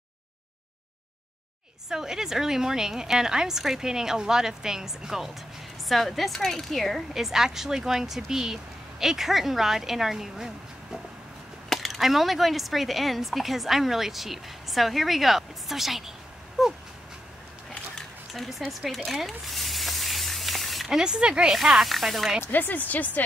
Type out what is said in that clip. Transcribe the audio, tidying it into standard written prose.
So it is early morning and I'm spray painting a lot of things gold. So this right here is actually going to be a curtain rod in our new room. I'm only going to spray the ends because I'm really cheap. So here we go. It's so shiny. Woo. Okay. So I'm just going to spray the ends. And this is a great hack, by the way. This is just